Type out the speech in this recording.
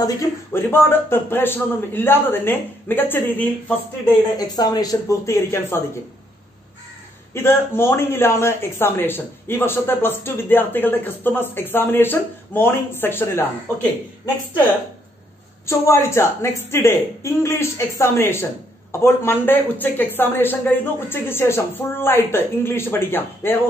സാധിക്കും. ഒരുപാട് പ്രിപ്പറേഷൻ ഒന്നും ഇല്ലാതെ തന്നെ മികച്ച രീതിയിൽ ഫസ്റ്റ് ഡേയുടെ എക്സാമിനേഷൻ പൂർത്തീകരിക്കാൻ സാധിക്കും. ഇത് മോർണിംഗിലാണ് എക്സാമിനേഷൻ. ഈ വർഷത്തെ പ്ലസ് 2 വിദ്യാർത്ഥികളുടെ Christmas examination morning സെക്ഷനിലാണ്. Okay, next ചൊവ്വാഴ്ച next day English examination. അപ്പോൾ മൺഡേ ഉച്ചയ്ക്ക് എക്സാമിനേഷൻ കഴിയുന്നു. ഉച്ചയ്ക്ക് ശേഷം ഫുള്ളായിട്ട് ഇംഗ്ലീഷ് പഠിക്കാം. വേറെ.